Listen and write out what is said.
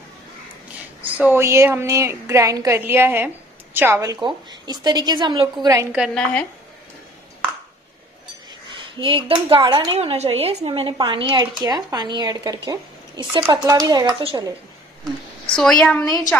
ये हमने ग्राइंड कर लिया है चावल को। इस तरीके से हम लोग को ग्राइंड करना है। ये एकदम गाढ़ा नहीं होना चाहिए, इसमें मैंने पानी ऐड किया है। पानी ऐड करके इससे पतला भी रहेगा तो चलेगा। ये हमने